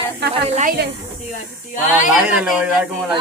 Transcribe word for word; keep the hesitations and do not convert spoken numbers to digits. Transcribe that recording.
Para el aire. Para el aire le voy a dar como la...